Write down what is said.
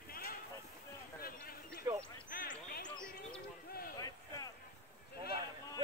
Let's go. Hold on.